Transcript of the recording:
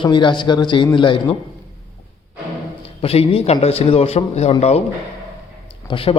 ഈ രാശിക്കാർക്ക് ചെയ്യുന്നില്ലായിരുന്നു. പക്ഷേ ഇനി കണ്ടകശനി ദോഷം ഉണ്ടാവും. പക്ഷേ.